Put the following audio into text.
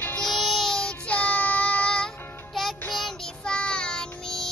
Teacher, take me and define me.